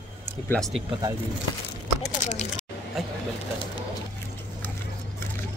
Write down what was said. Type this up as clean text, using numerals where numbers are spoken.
May plastic pa tayo dito. Ito ba? Ay, baliktad.